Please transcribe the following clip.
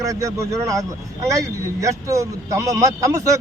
ರಾಜ್ಯ ಧ್ವಜಾರೋಹಣ ಆಗ್ತದೆ. ಹಂಗಾಗಿ ಎಷ್ಟು ತಮ್ಮ.